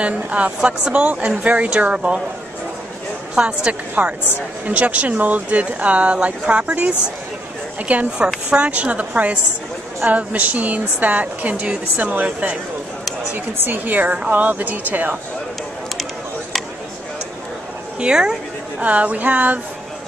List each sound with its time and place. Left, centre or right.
0.0 s speech: right
3.3 s speech: right
17.9 s speech: centre
18.8 s speech: right